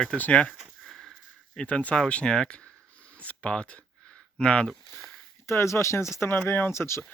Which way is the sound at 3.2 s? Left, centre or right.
Left.